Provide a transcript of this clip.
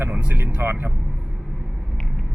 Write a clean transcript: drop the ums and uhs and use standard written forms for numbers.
ถนนสิรินธรครับ